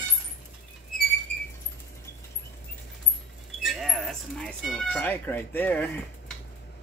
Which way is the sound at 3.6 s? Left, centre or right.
Centre.